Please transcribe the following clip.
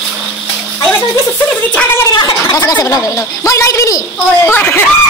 Ayo, bes, bes, bes, bes, bes, bes, bes, belum, belum. Moi light भी नहीं।